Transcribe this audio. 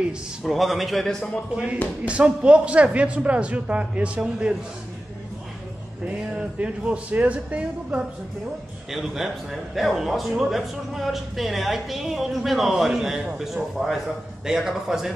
Provavelmente vai ver essa moto correndo. E são poucos eventos no Brasil, tá? Esse é um deles. Tem o de vocês e tem o do Gampos, né? Tem outros? Tem o do Gampos, né? É, o nosso e o do Gampos são os maiores que tem, né? Aí tem outros menores, né? O pessoal faz, tá? Daí acaba fazendo.